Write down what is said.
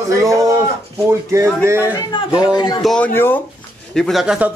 Los pulques de Don Toño. Y pues acá está.